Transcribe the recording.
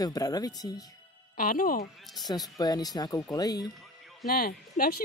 V Bradavicích? Ano. Jsem spojený s nějakou kolejí? Ne. Další.